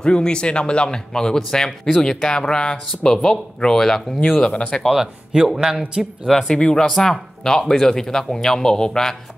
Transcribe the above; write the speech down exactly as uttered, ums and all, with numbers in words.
Realme xê năm mươi lăm này, mọi người có thể xem ví dụ như camera SuperVOOC, rồi là cũng như là nó sẽ có là hiệu năng chip ra xê pê u ra sao. Đó, bây giờ thì chúng ta cùng nhau mở hộp ra.